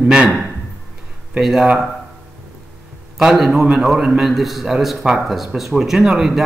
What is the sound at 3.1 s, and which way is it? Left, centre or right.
Speech, centre.